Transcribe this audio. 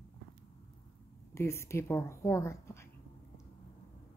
These people are horrifying.